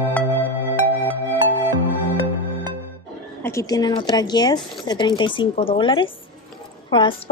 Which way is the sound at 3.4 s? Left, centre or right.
Centre.